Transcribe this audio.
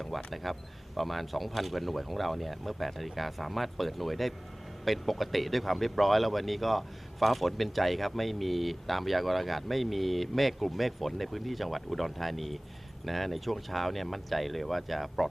จังหวัดนะครับ ประมาณ 2,000 กว่าหน่วยของเราเนี่ยเมื่อ 8 นาฬิกาสามารถเปิดหน่วยได้เป็นปกติด้วยความเรียบร้อย แล้ววันนี้ก็ฟ้าฝนเป็นใจครับไม่มีตามพยากรณ์อากาศไม่มีเมฆกลุ่มเมฆฝนในพื้นที่จังหวัดอุดรธานีนะในช่วงเช้าเนี่ยมั่นใจเลยว่าจะปลอด